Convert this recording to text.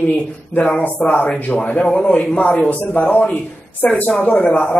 Della nostra regione. Abbiamo con noi Mario Selvaroli, selezionatore della